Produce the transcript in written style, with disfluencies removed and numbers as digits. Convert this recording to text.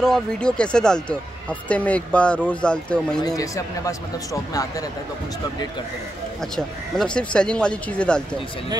तो आप वीडियो कैसे डालते हो? हफ्ते में एक बार, रोज़ डालते हो, महीने में? जैसे अपने पास मतलब स्टॉक में आते रहता है तो अपन उस पर अपडेट करते रहते हैं। अच्छा, मतलब सिर्फ सेलिंग वाली चीज़ें डालते हो? जी, सेलिंग।